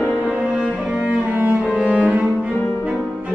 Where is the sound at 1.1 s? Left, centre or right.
Right.